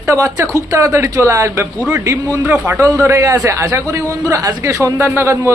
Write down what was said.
একটা বাচ্চা খুব তাড়াতাড়ি চলে আসবে। পুরো ডিম বন্ধুরা ফাটল ধরে গেছে। আশা করি বন্ধুরা আজকে সন্ধ্যার নাগাদ।